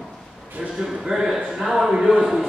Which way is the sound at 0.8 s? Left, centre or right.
Centre.